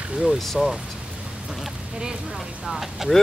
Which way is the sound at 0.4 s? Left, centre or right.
Centre.